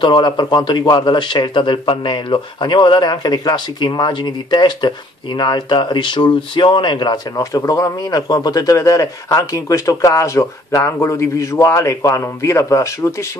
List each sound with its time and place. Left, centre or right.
0.0 s a man's voice: left
7.5 s a man's voice: left